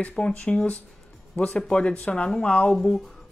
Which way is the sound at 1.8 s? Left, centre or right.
Left.